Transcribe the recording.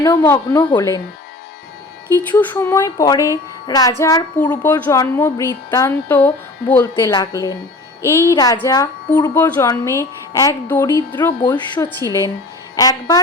ধ্যানমগ্ন হলেন। কিছু সময় পরে রাজার পূর্বজন্ম বৃত্তান্ত বলতে লাগলেন। এই রাজা পূর্বজন্মে এক দরিদ্র বৈশ্য ছিলেন। একবার।